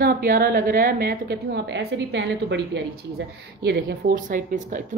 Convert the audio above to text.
प्यारा लग रहा है। मैं तो कहती हूँ आप ऐसे भी पहने तो बड़ी प्यारी चीज़ है। ये देखें फोर्थ साइड पे इसका इतना।